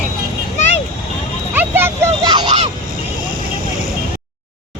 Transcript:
नहीं, ऐसा क्यों?